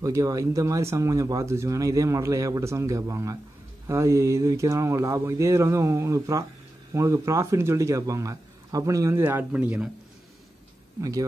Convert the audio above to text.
ஓகேவா? இந்த மாதிரி சம் கொஞ்சம் பார்த்து வச்சுக்கோங்க. ஏன்னா இதே மாடலில் ஏகப்பட்ட சம் கேட்பாங்க. அதாவது இது விற்கிறதுனால உங்களுக்கு லாபம், இதே இதில் வந்து உங்களுக்கு ப்ராஃபிட்னு சொல்லிட்டு கேட்பாங்க. அப்போ நீங்கள் வந்து இதை ஆட் பண்ணிக்கணும். ஓகேவா?